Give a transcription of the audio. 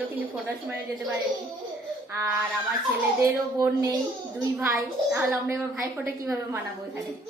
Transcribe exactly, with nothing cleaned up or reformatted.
কিন্তু ফোটার সময় যেতে পারিনি। আর আমার ছেলেদেরও বোন নেই, দুই ভাই, তাহলে আমরা এবার ভাই ফোঁটা কিভাবে মানাবো এখানে?